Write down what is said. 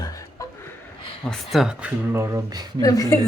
Asta khuilo ro bi.